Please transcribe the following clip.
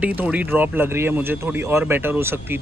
थोड़ी ड्रॉप लग रही है मुझे, थोड़ी और बेटर हो सकती।